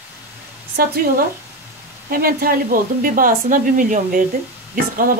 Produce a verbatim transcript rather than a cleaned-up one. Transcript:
Satıyorlar. Hemen talip oldum. Bir bağısına bir milyon verdim. Biz kalabalık.